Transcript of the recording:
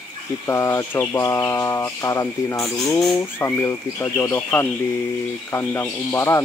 Kita coba karantina dulu sambil kita jodohkan di kandang umbaran.